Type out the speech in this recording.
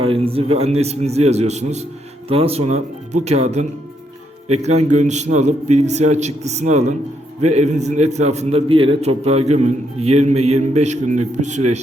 Tarihinizi ve anne isminizi yazıyorsunuz. Daha sonra bu kağıdın ekran görüntüsünü alıp bilgisayar çıktısını alın ve evinizin etrafında bir yere toprağa gömün. 20-25 günlük bir süreç.